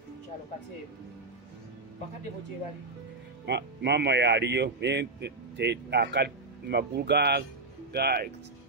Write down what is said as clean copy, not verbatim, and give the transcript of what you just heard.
Kyalo Kateebe. Bakadde bo gye bali? Maama yaliyo, naye magulu ga.